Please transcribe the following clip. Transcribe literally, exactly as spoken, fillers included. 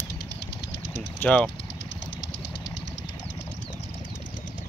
जाओ।